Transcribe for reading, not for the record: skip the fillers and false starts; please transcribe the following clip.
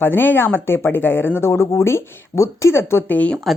17-ാമത്തെ പടി കയറുന്നതോടുകൂടി ബുദ്ധിതത്വത്തെയും.